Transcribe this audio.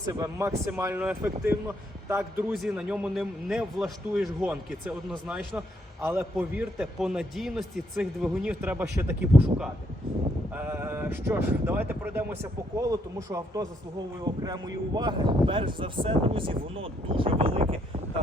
Себе максимально ефективно. Так, друзі, на ньому не влаштуєш гонки, це однозначно. Але повірте, по надійності цих двигунів треба ще таки пошукати. Що ж, давайте пройдемося по колу, тому що авто заслуговує окремої уваги. Перш за все, друзі, воно дуже велике та